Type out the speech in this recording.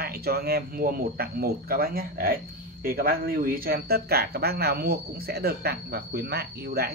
Cho anh em mua một tặng một các bác nhé. Đấy, thì các bác lưu ý cho em, tất cả các bác nào mua cũng sẽ được tặng và khuyến mại ưu đãi.